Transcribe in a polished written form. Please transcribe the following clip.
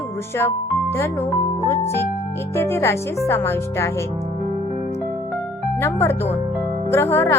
वृषभ, धनु, वृश्चिक इत्यादी राशी समाविष्ट आहेत. नंबर 2, ग्रह.